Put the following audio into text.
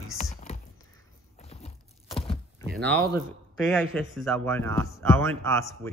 And all the VHSs I won't ask.